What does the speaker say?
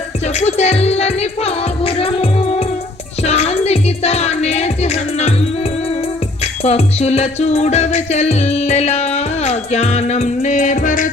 చెప్పు తెల్లని పావురము శాంతికి తానే చిహ్నము. పక్షుల చూడవ చెల్లెలా జ్ఞానం నేర్వర.